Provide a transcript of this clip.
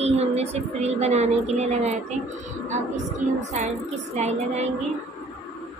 हमने सिर्फ फ्रिल बनाने के लिए लगाए थे। अब इसकी हम साइड की सिलाई लगाएंगे।